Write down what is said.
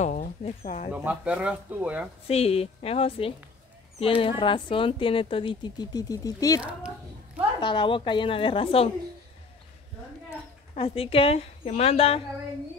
Le falta. Lo más perro estuvo ya. Sí, eso sí. Tiene razón, tiene toditititititit. Está la boca llena de razón. Así que manda.